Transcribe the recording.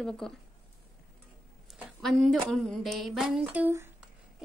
ಒಂದು ಉಂಡೆ ಬಂತು.